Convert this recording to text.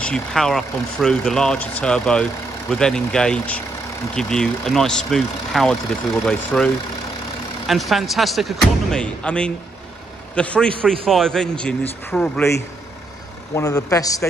As you power up on through, the larger turbo will then engage and give you a nice smooth power delivery all the way through. And fantastic economy. I mean, the 335 engine is probably one of the best